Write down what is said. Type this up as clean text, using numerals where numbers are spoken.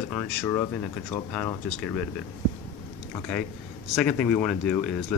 Aren't sure of in the control panel, just get rid of it. Okay. Second thing we want to do is